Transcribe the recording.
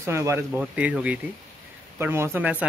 समय बारिश बहुत तेज़ हो गई थी, पर मौसम ऐसा।